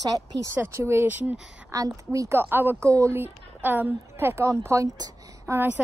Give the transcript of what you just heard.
Set piece situation, and we got our goalie pick on point, and I think.